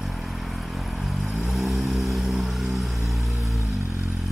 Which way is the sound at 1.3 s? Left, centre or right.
Centre.